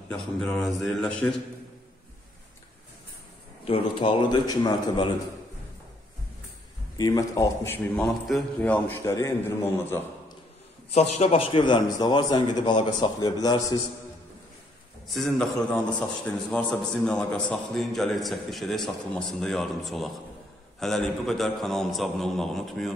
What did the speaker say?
Yaxın bir ərazidə yerləşir. 4 otaqlıdır, 2 mərtəbəlidir. Qiymət 60 min manatdır. Real müştəriyə endirim olunacaq. Satışda başqa evlərimiz də var. Zəng edib əlaqə saxlaya bilərsiniz. Sizin də Xırdalanda satış eviniz varsa bizimlə əlaqə saxlayın, gələk çəkiliş edək, satılmasında yardımçı olaq. Hələlik bu qədər. Kanalımıza abunə olmağı unutmayın.